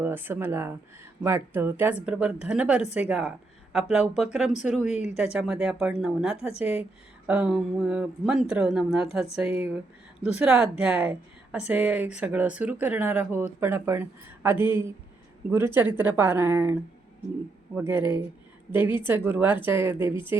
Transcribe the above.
असं मला वाटतं. त्याचबरोबर धन बरसेगा आपला उपक्रम सुरू होईल. त्याच्यामध्ये आपण नवनाथाचे मंत्र, नवनाथाचे दुसरा अध्याय असे सगळं सुरू करणार आहोत. पण आपण आधी गुरुचरित्र पारायण वगैरे, देवीचं गुरुवारच्या देवीचे.